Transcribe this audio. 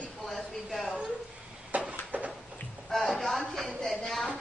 People as we go. John 10 said, now.